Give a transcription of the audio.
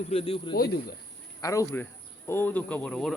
উপরে দি, উপরে। ওই দুগা। আরো উপরে। ও দেখউক্কা বড় বড়।